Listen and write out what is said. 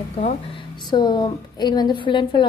இருக்கும். ஸோ இது வந்து full and full.